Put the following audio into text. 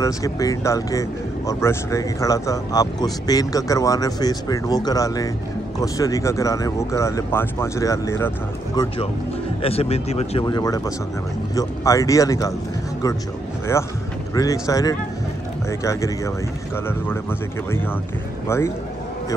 के पेंट डाल के और ब्रश लेके खड़ा था। आपको स्पेन का करवाना है फेस पेंट वो करा लें, कोस्टा रिका कराना है वो करा लें, 5-5 रियाल ले रहा था। गुड जॉब, ऐसे मेहनती बच्चे मुझे बड़े पसंद हैं भाई, जो आइडिया निकालते हैं। गुड जॉब भैया, रियली एक्साइटेड। भाई क्या गिर गया भाई, कलर बड़े मज़े के भाई यहाँ के भाई।